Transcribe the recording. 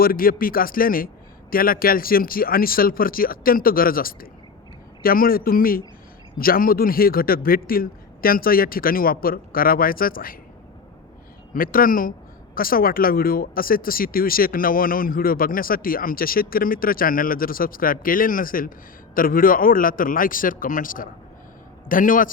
वर्गीय पीक असल्याने त्याला कॅल्शियमची आणि सल्फरची अत्यंत गरज असते. त्यामुळे तुम्ही ज्यामधून हे घटक भेटतील त्यांचा या ठिकाणी वापर करावायचाच आहे. मित्रांनो, कसा वाटला व्हिडिओ? असेच शेतीविषयक नवनवीन व्हिडिओ बघण्यासाठी आमच्या शेतकरी मित्र चॅनलला जर सबस्क्राईब केलेलं नसेल तर व्हिडिओ आवडला तर like, share, comments करा. धन्यवाद.